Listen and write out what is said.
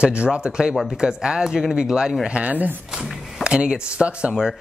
to drop the Claybar, because as you're going to be gliding your hand and it gets stuck somewhere,